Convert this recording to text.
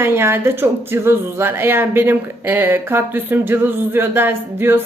Yerde çok cılız uzar. Eğer benim kaktüsüm cılız uzuyor diyorsanız.